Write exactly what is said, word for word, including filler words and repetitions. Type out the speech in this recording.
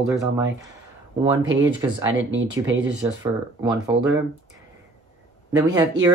On my one page because I didn't need two pages just for one folder. Then we have Ear.